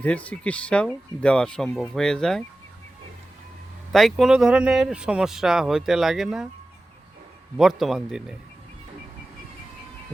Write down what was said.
চিকিৎসাও দেওয়া সম্ভব হয়ে যায়। তাই কোনো ধরনের সমস্যা হইতে লাগে না বর্তমান দিনে।